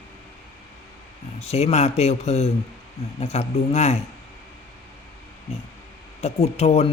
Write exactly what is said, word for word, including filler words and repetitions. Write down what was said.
เสมาเปลวเพลิง นะครับดูง่าย ตะกรุดโทน